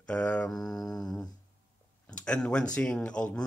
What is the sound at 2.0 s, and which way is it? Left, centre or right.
Speech, centre.